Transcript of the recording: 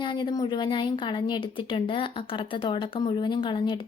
ഞാനിത് മുഴുവനായും കളഞ്ഞെടുത്തിട്ടുണ്ട്. ആ കറുത്ത തോടൊക്കെ മുഴുവനും.